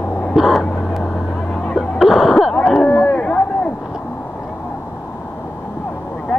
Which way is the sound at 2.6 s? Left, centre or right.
Centre.